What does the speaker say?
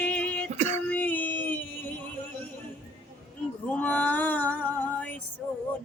তুমি ঘুমাইছো।